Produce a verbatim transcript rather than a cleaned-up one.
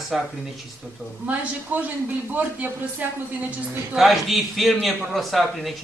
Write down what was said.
Nasáklý nečistotou. Майже кожен більборд є просякнутий нечистотою. Každý film je prosáklý.